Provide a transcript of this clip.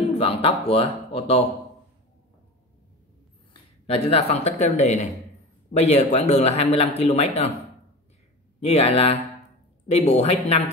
Vận tốc của ô tô. Rồi chúng ta phân tích cái vấn đề này. Bây giờ quãng đường là 25 km không? Như vậy là đi bộ hết 5.